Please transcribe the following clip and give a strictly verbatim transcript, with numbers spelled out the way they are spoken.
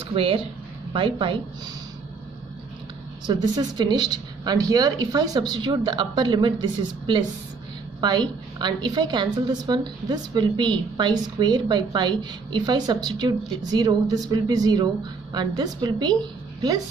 Square by pi. So this is finished, and here if I substitute the upper limit, this is plus pi, and if I cancel this one, this will be pi square by pi. If I substitute zero, this will be zero, and this will be plus.